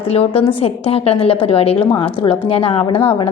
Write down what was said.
അതിലോട്ടൊന്ന് സെറ്റാക്കണം എന്നുള്ള പരിപാടികൾ മാത്രമേ ഉള്ളൂ. അപ്പോൾ ഞാൻ ആവണം.